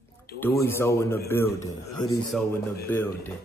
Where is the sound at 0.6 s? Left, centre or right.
Centre.